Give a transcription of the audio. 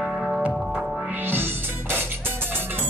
(no speech)